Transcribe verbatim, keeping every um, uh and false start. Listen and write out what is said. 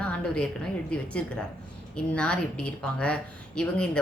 ஆண்டவர் ஏற்கனவே எழுதி வச்சிருக்கிறார். இன்னார் இப்படி இருப்பாங்க, இவங்க இந்த.